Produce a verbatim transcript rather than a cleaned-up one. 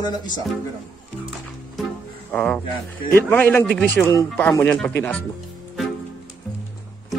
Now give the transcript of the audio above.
Muna ng isa, ganun. Ah. Yan. It, mga ilang degrees yung paa mo niyan pag tinaas mo?